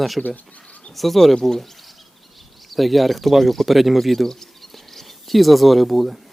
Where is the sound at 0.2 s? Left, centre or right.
Left.